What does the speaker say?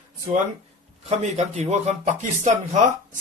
Chuan khami kan tih rual khan Pakistan kha.